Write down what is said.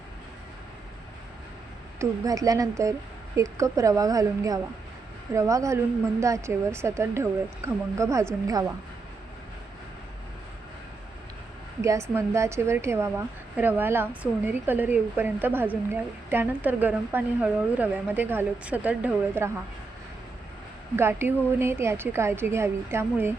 तूप घातल्यानंतर 1 कप रवा घालून घ्यावा. रवा घालून मंद आचेवर सतत ढवळत खमंग भाजून घ्यावा. गॅस मंद आचेवर ठेवावा. रव्याला सोनेरी कलर येऊपर्यंत भाजून घ्यावे. त्यानंतर गरम पाणी हळूहळू रव्यामध्ये घालत सतत ढवळत राहा. गाठी होऊ नयेत याची काळजी घ्यावी. त्यामुळे.